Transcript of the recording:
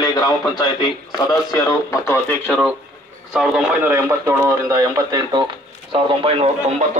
ಗ್ರಾಮ ಪಂಚಾಯಿತಿ ಸದಸ್ಯರು ಮತ್ತು ಅಧ್ಯಕ್ಷರು 1987ರಿಂದ 88, 1990.